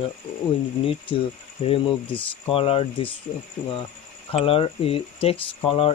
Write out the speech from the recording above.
We need to remove this color. This color, text color.